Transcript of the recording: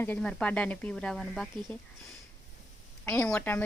કે મારા પાડાને પીવરાવવાનું બાકી છે. એને હું અટાણમાં.